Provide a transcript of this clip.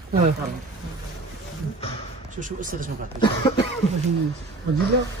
شوف شوف أستاذ شنو كيعطي. غتجيب.